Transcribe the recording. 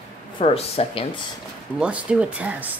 For a second. Let's do a test.